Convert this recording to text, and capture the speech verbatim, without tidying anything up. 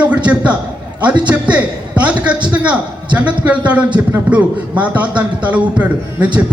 ఒకటి చెప్తా, అది చెప్తే తాత ఖచ్చితంగా జన్నత్కు వెళ్తాడు అని చెప్పినప్పుడు మా తాత దానికి తల ఊపాడు. నేను చెప్పి.